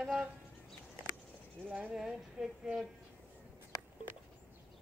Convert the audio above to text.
Die Leine einstecken.